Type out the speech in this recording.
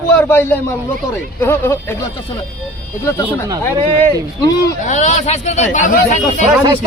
আর বাইলাই মারলো তোরে। এগুলা চাচ্ছে না, এগুলা চাচ্ছে না। আমি দেখা।